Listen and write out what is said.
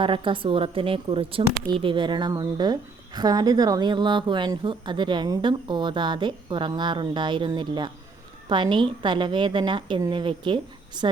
സൂറത്തിനെക്കുറിച്ചും ഈ വിവരണമുണ്ട്. ഖാലിദ് റളിയല്ലാഹു അൻഹു അത് രണ്ടും ഓതാതെ ഉറങ്ങാറുണ്ടായിരുന്നില്ല. പനി, തലവേദന എന്നിവയ്ക്ക്.